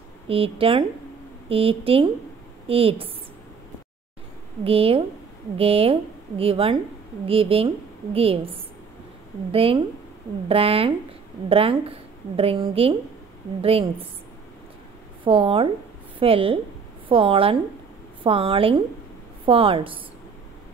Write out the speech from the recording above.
Eaten, eating, eats. Give, gave, given, giving, gives. Drink, drank, drunk, drinking, drinks. Fall, fell, fallen, falling, falls.